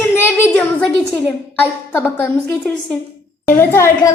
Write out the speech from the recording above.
Şimdi videomuza geçelim. Ay, tabaklarımız getirirsin. Evet arkadaşlar.